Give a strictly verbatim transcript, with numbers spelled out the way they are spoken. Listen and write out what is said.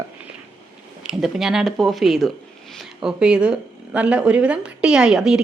ഇതിപ്പോൾ ഞാൻ അടുപ്പ് ഓഫ് ചെയ്തു. ഓഫ് ചെയ്ത് നല്ല ഒരുവിധം കട്ടിയായി. അത്.